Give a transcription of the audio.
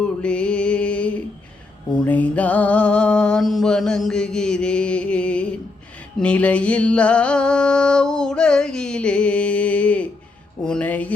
உனை நான் வணங்குகிறேன். நிலையில்லா உலகிலே உனை.